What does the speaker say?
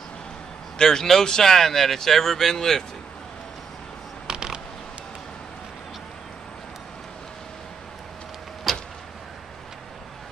There's no sign that it's ever been lifted.